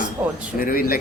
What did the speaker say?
మీరు ఇంట్లో.